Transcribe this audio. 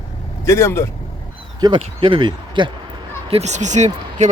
Geliyorum dur. Gel bakayım. Gel bebeğim. Gel. Gel pis pisim. Gel.